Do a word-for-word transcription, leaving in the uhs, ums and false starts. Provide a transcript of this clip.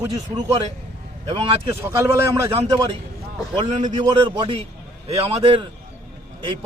খোঁজাখুঁজি শুরু করে এবং আজকে সকালবেলায় আমরা জানতে পারি কল্যাণী দিবরের বডি এই আমাদের এই।